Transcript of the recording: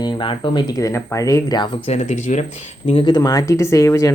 Automatic തന്നെ പഴയ graphics തന്നെ തിരിച്ചു വരും. നിങ്ങൾക്കിത് മാറ്റിയിട്ട് സേവ് ചെയ്യണം.